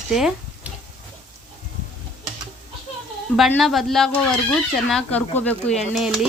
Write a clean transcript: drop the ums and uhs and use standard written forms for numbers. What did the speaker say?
ಬಣ್ಣ ಬದಲಾಗೋವರೆಗೂ ಚೆನ್ನಾಗಿ ಕರ್ಕೋಬೇಕು ಎಣ್ಣೆಯಲ್ಲಿ.